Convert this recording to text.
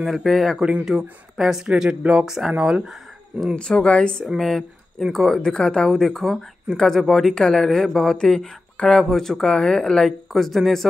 पे according to pets related blogs and all. So guys, मैं इनको दिखाता हूँ। देखो इनका जो बॉडी कलर है बहुत ही ख़राब हो चुका है। लाइक कुछ दिनों से।